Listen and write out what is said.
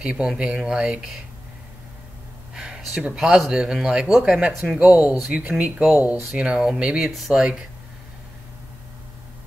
People and being like super positive and like, look, I met some goals. You can meet goals, you know. Maybe it's like